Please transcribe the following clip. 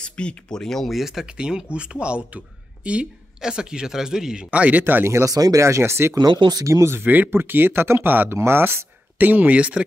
Speak, porém é um extra que tem um custo alto. E essa aqui já traz de origem. Ah, e detalhe, em relação à embreagem a seco, não conseguimos ver porque tá tampado, mas tem um extra.